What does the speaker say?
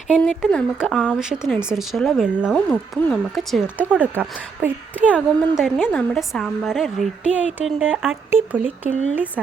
എന്നിട്ട് നമുക്ക് ആവശ്യത്തിനനുസരിച്ചുള്ള വെള്ളവും ഉപ്പും നമുക്ക് ചേർത്ത് കൊടുക്കാം. അപ്പോൾ ഇത്രയാകുമ്പം തന്നെ നമ്മുടെ സാമ്പാർ റെഡി ആയിട്ടുണ്ട്. അടിപൊളി കിള്ളി.